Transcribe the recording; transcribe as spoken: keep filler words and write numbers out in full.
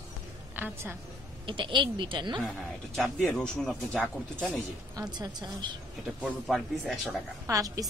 আচ্ছা, এটা egg bitter না? হ্যাঁ হ্যাঁ, এটা চাপ দিয়ে রসুন আপনি যা করতে চান, এই যে। আচ্ছা আচ্ছা, এটা পড়বে পার পিস একশো টাকা। Per piece.